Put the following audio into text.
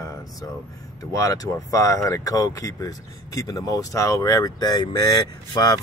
So the water to our 500 code keepers, keeping the Most High over everything, man. 5.